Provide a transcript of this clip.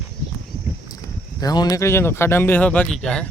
ભેહું નીકળી જાય તો ખાડામાં બેસવા ભાગી જાય.